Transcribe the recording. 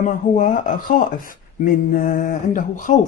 هو خائف من عنده خوف.